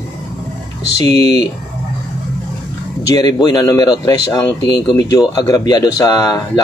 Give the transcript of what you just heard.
Si Jerry Boy na numero 3 ang tingin ko medyo agrabyado sa